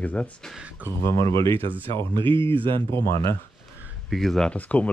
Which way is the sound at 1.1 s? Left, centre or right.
Left.